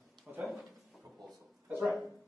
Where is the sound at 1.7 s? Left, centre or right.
Centre.